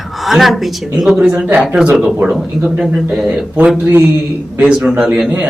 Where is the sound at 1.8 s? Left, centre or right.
Centre.